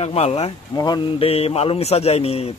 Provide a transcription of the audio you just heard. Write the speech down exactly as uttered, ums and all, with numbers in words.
Akmal, eh. Mohon dimaklumi saja ini.